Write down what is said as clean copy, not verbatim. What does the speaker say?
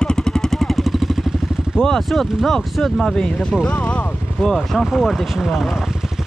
Po, sot, nuk, sot ma vinë, të po. Po, shumë fort e këshin ganë.